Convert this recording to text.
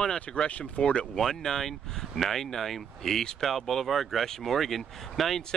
On out to Gresham Ford at 1999 East Powell Boulevard, Gresham, Oregon, 9.